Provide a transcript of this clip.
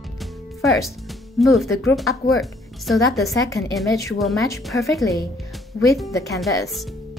First, move the group upward so that the second image will match perfectly with the canvas.